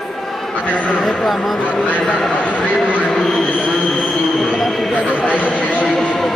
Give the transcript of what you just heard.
Atenção, reclamando o atleta Alfredo Raimundo de Souza e Silva, da Nordeste.